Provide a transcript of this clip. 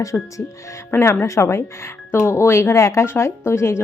শুচ্ছি, মানে আমরা সবাই। তো ও এই ঘরে একা শোয়, তো সেই।